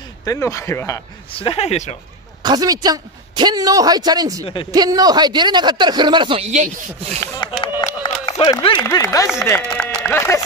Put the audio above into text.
天皇杯は知らないでしょ。かすみちゃん、天皇杯チャレンジ。天皇杯出れなかったらフルマラソン、イエイ。それ無理無理、マジでマジ。